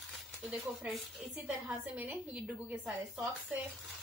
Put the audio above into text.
तो देखो फ्रेंड्स, इसी तरह से मैंने ये डुगू के सारे सॉक्स है।